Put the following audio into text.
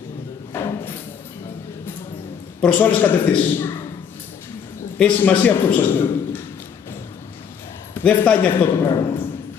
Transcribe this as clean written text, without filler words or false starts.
Προς όλες τις κατευθύνσεις. Έχει σημασία αυτό που σας λέω. Δεν φτάνει αυτό το πράγμα.